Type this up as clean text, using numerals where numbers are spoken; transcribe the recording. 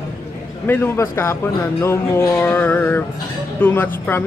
May lumabas kahapon na no more too much promise.